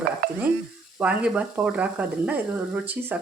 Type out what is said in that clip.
ಹಾಕ್ತೀನಿ. ವಾಂಗಿಬಾತ್ ಪೌಡ್ರ್ ಹಾಕೋದ್ರಿಂದ ಇದು ರುಚಿ.